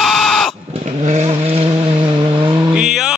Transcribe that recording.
Iya.